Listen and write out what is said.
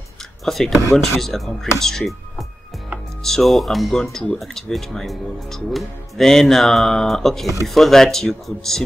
Perfect. I'm going to use a concrete strip. So I'm going to activate my wall tool. Then okay, before that you could see.